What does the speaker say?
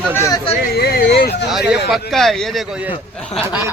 बोलते हैं इनको। और ये पक्का है, ये देखो ये।